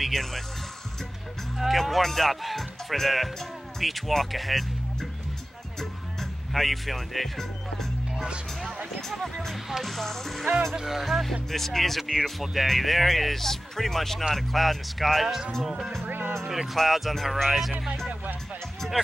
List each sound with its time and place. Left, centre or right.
0.0 s speech: centre
1.6 s speech: centre
5.8 s music: centre
9.1 s speech: centre
9.9 s speech: centre
10.8 s speech: centre
12.0 s speech: centre
16.1 s music: right
16.7 s speech: centre